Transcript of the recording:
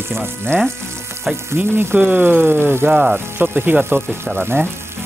いきますね。はい、ニンニクがちょっと火が通ってきたらね、